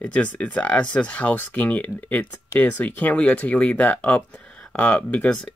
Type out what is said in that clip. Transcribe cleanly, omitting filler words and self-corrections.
That's just how skinny it is. So you can't really articulate that up because